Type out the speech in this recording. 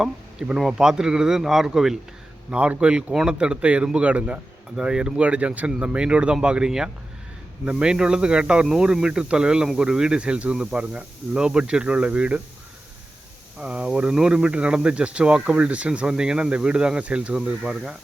இப்போ நம்ம பார்த்துருக்கிறது நாகர்கோவில் கோணத்தடுத்த எறும்புகாடுங்க. அந்த எறும்புகாடு ஜங்ஷன் இந்த மெயின் ரோடு தான் பார்க்குறீங்க. இந்த மெயின் ரோடுலேருந்து கரெக்டாக ஒரு 100 மீட்டர் தொலைவில் நமக்கு ஒரு வீடு சேல்ஸுக்கு வந்து பாருங்கள். லோ பட்ஜெட்டில் உள்ள வீடு. ஒரு 100 மீட்டர் நடந்து just walkable distance வந்தீங்கன்னா இந்த வீடு தாங்க சேல்ஸுக்கு வந்து பாருங்கள்.